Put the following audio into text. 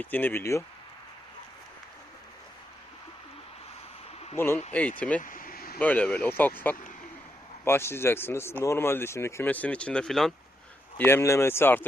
Gerektiğini biliyor. Bunun eğitimi böyle böyle ufak ufak başlayacaksınız. Normalde şimdi kümesin içinde filan yemlemesi artık.